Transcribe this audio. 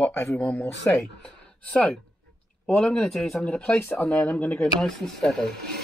What everyone will see. So all I'm going to do is I'm going to place it on there and I'm going to go nice and steady.